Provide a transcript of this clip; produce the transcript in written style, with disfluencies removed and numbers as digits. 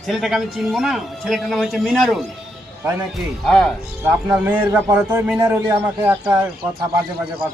ছেলেটাকে আমি চিনবো না? ছেলেটার নাম হচ্ছে মিনারুল। তাই নাকি? হ্যাঁ। তা আপনার মেয়ের ব্যাপারে তো মিনারুলি আমাকে একটা কথা বাজে বাজে কথা।